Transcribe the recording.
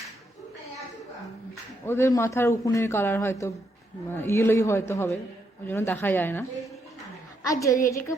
ওদের মাথার উকুনের কালার হয়তো ইয়েলোই হয়তো হবে, ওই জন্য দেখা যায় না। আর যদি এটাকে